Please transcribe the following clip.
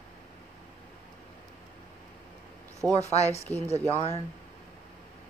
4 or 5 skeins of yarn.